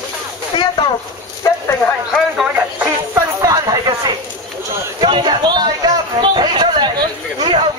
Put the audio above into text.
呢一度一定係香港人切身關係嘅事。今日大家唔企出嚟，以後。